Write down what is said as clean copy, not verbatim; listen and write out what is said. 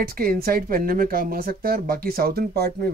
के इनसाइड पहनने में काम आ सकता है। और बाकी साउथर्न पार्ट में।